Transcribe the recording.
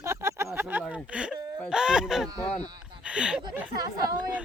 Kaso lang, paiksi mo na kuwan. Lagot ka sa asawa mo yan.